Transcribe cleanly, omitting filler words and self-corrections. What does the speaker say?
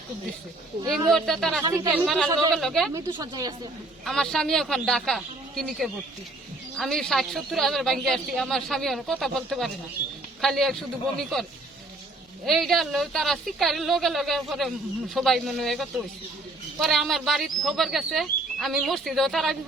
দিচ্ছে। এই মুহূর্তে তারা চিকেন মারার লগে লগে আমার স্বামী এখন ঢাকা ক্লিনিকে ভর্তি। আমি 60-70 হাজার ভাঙ্গি আসছি। আমার স্বামী এখন কথা বলতে পারে না, খালি এক শুধু বমি করে। এইটা তারা শিকারের লগে লগে পরে সবাই মনে হয় কত হয়েছে। পরে আমার বাড়ির খবর গেছে, আমি মসজিদেও তারা।